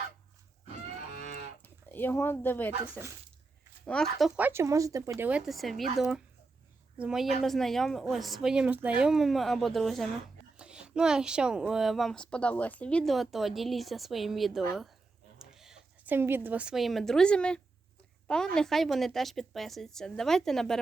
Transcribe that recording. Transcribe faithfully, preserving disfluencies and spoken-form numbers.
його дивитися. Ну, а хто хоче, можете поділитися відео з моїми знайомими, ось, своїми знайомими або друзями. Ну, а якщо е, вам сподобалося відео, то діліться своїм відео, цим відео своїми друзями, та нехай вони теж підписуються. Давайте наберемо.